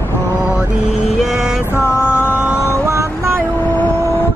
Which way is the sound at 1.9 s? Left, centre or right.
Left.